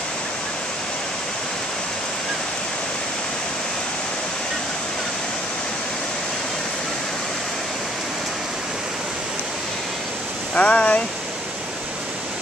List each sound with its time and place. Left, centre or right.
10.5 s speech: left